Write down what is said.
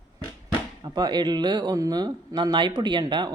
അപ്പോൾ എള്ള് ഒന്ന് നന്നായി പൊടിയണ്ട.